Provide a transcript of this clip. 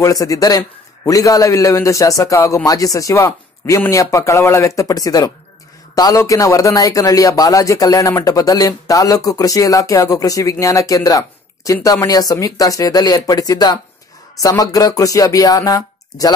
ಗೊಳಿಸದಿದ್ದರೆ ಉಳಿಗಾಲವಿಲ್ಲವೆಂದು ಶಾಸಕ ಹಾಗೂ ಮಾಜಿ ಸಚಿವ ವಿ ಮುನಿಯಪ್ಪ ಕಳವಳ ವ್ಯಕ್ತಪಡಿಸಿದರು. ತಾಲೂಕಿನ ವರದನಾಯಕನಹಳ್ಳಿಯ ಬಾಲಾಜಿ ಕಲ್ಯಾಣ ಮಂಟಪದಲ್ಲಿ ತಾಲೂಕು ಕೃಷಿ ಇಲಾಖೆ ಹಾಗೂ ಕೃಷಿ ವಿಜ್ಞಾನ ಕೇಂದ್ರ ಚಿಂತಾಮಣಿಯ ಸಂಯುಕ್ತಾಶ್ರಯದಲ್ಲಿ ಏರ್ಪಡಿಸಿದ್ದ ಸಮಗ್ರ ಕೃಷಿ ಅಭಿಯಾನ ಜಲ.